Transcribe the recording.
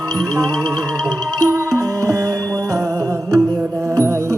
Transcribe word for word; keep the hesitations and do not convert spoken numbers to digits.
อ้างว้างเดียวดาย